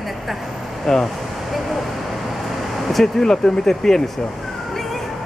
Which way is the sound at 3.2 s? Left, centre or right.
Centre.